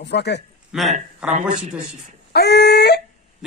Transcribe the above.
Mais karamɔgɔ si tɛ si fɛ. Ayi.